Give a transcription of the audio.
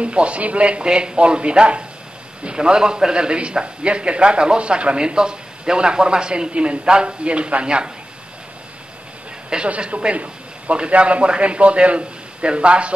Imposible de olvidar y que no debemos perder de vista, y es que trata los sacramentos de una forma sentimental y entrañable. Eso es estupendo, porque te habla, por ejemplo, del vaso.